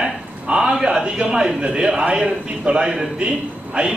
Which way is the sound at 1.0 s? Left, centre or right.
Centre.